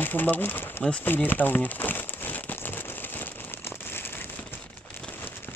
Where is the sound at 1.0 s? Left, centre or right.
Left.